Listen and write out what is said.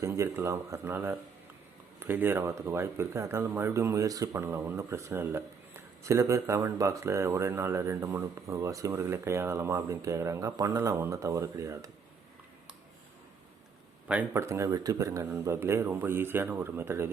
செஞ்சுருக்கலாம், அதனால் ஃபெயிலியர் ஆகிறதுக்கு வாய்ப்பு இருக்குது. அதனால் மறுபடியும் முயற்சி பண்ணலாம், ஒன்றும் பிரச்சனை இல்லை. சில பேர் கமெண்ட் பாக்ஸில் ஒரே நாளில் 2-3 வசியமுறைகளை கையாளலாமா அப்படின்னு கேட்குறாங்க. பண்ணலாம், ஒன்றும் தவறு கிடையாது. பயன்படுத்துங்க, வெற்றி பெறுங்க நண்பர்களே. ரொம்ப ஈஸியான ஒரு மெத்தட் இது.